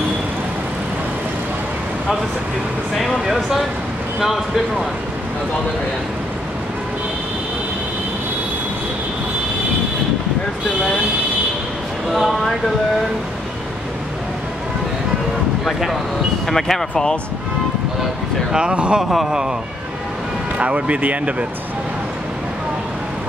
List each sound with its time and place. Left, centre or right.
3.3 s speech: centre
12.1 s speech: centre
15.6 s speech: centre
18.5 s speech: right
19.0 s speech: centre
20.5 s speech: right